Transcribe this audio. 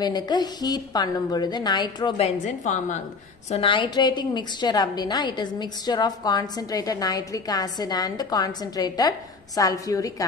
Heat பண்ணும் பொழுது nitrobenzene form ஆகுது. So nitrating mixture அப்படின்னா it is mixture of concentrated nitric acid and concentrated sulphuric.